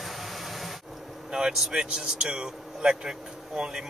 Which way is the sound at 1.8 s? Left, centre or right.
Right.